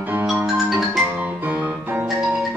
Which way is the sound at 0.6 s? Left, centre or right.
Centre.